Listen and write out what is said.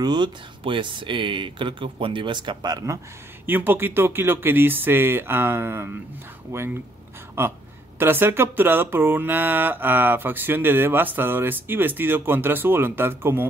Groot, pues creo que cuando iba a escapar, ¿no? Y un poquito aquí lo que dice tras ser capturado por una facción de devastadores y vestido contra su voluntad como